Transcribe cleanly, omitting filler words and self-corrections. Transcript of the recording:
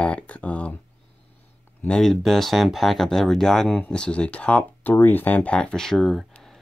Maybe the best fan pack I've ever gotten. This is a top 3 fan pack for sure.